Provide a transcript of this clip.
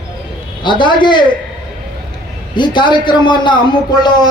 ಹಾಗಾಗಿ ಈ ಕಾರ್ಯಕ್ರಮವನ್ನು ಹಮ್ಮಿಕೊಳ್ಳುವ.